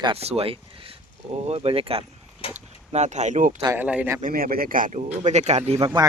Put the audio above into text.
ากาศสวย โอ้ยบรรยากาศ น่าถ่ายรูปถ่ายอะไรนะครับแม่ๆบรรยากาศโอ้ยบรรยากาศดีมากๆ